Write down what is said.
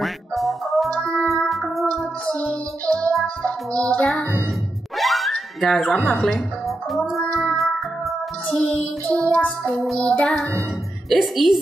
Guys, I'm not playing. It's easy.